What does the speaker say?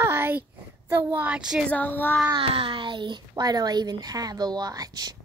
The watch is a lie. Why do I even have a watch?